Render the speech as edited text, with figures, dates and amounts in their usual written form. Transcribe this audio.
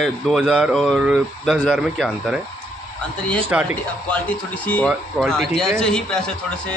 2000 और 10,000 में क्या अंतर है? अंतर ये है, स्टार्टिंग क्वालिटी थोड़ी सी, हाँ, क्वालिटी ठीक है, जैसे ही पैसे थोड़े से।